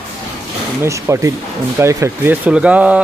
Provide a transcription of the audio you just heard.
उमेश पाटिल उनका एक फैक्ट्री है सुलगा।